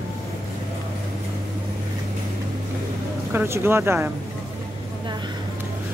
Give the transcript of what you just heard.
Короче, голодаем. Да.